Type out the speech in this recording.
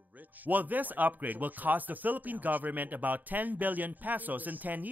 While this upgrade will cost the Philippine government about 10 billion pesos in 10